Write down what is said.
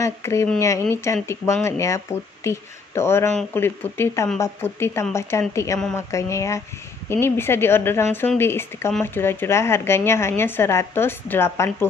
Krimnya ini cantik banget ya, putih. Untuk orang kulit putih tambah putih tambah cantik yang memakainya ya. Ini bisa diorder langsung di Istiqamah Cula-Cula, harganya hanya 180.